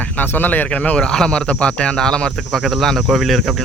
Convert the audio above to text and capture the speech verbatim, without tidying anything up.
நான் சொன்னல ஏற்கனவே ஒரு ஆலமரத்தை பார்த்தேன். அந்த ஆலமரத்துக்கு பக்கத்தில் தான் அந்த கோவில் இருக்குது அப்படின்னு.